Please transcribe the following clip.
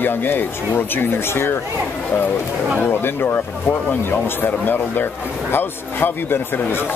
Young age. World Juniors here, World Indoor up in Portland. You almost had a medal there. How have you benefited as a